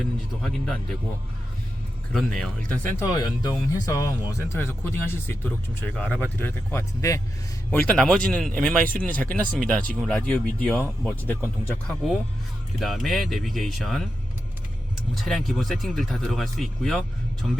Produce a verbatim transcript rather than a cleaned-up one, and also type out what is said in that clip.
했는지도 확인도 안 되고 그렇네요. 일단 센터 연동해서 뭐 센터에서 코딩하실 수 있도록 좀 저희가 알아봐 드려야 될 것 같은데, 뭐 일단 나머지는 MMI 수리는 잘 끝났습니다. 지금 라디오, 미디어 뭐 어찌됐건 동작하고 그 다음에 내비게이션, 뭐 차량 기본 세팅들 다 들어갈 수 있고요. 정비.